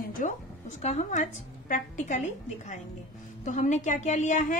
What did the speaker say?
जो उसका हम आज प्रैक्टिकली दिखाएंगे। तो हमने क्या क्या लिया है?